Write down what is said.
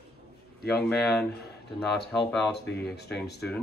The young man did not help out the exchange student.